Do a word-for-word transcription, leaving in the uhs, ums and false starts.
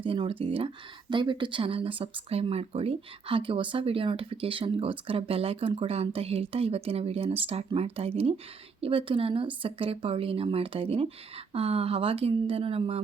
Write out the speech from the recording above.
ನೋಡ್ತಿದ್ದೀರಾ, ದಯವಿಟ್ಟು ಚಾನಲ್ನ ಸಬ್ಸ್ಕ್ರೈಬ್ ಮಾಡ್ಕೊಳ್ಳಿ. ಹಾಗೆ ಹೊಸ ವಿಡಿಯೋ ನೋಟಿಫಿಕೇಷನ್ಗೋಸ್ಕರ ಬೆಲ್ಲೈಕಾನ್ ಕೂಡ ಅಂತ ಹೇಳ್ತಾ ಇವತ್ತಿನ ವಿಡಿಯೋನ ಸ್ಟಾರ್ಟ್ ಮಾಡ್ತಾ ಇದ್ದೀನಿ. ಇವತ್ತು ನಾನು ಸಕ್ಕರೆ ಪಾವಳಿನ ಮಾಡ್ತಾಯಿದ್ದೀನಿ. ಅವಾಗಿಂದನೂ ನಮ್ಮ.